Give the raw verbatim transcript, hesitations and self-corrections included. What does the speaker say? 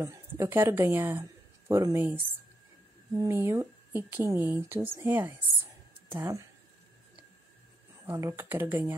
Eu quero ganhar por mês mil e quinhentos reais, tá? O valor que eu quero ganhar.